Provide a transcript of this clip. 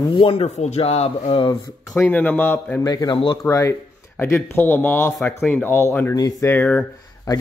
Wonderful job of cleaning them up and making them look right. I did pull them off. I cleaned all underneath there. I